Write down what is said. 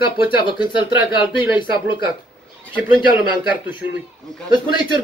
Pe țeavă, când să-l tragă al doilea, i s-a blocat. Și plângea lumea în cartușul lui. Îți spune.